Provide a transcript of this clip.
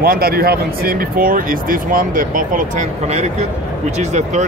One that you haven't seen before is this one, the Buffalo 10 Connecticut, which is the third